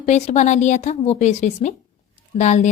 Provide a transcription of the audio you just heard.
Paste बना लिया था वो पेस्ट इसमें डाल देना।